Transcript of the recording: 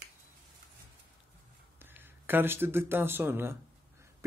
Karıştırdıktan sonra.